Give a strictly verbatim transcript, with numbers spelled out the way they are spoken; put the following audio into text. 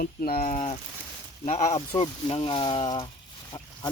Na na-absorb ng ah,